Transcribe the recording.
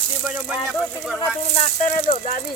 એ બરોબર ને પછી થોડું નાખતા રહેજો દાબી.